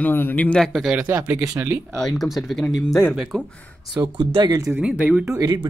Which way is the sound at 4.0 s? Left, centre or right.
Right.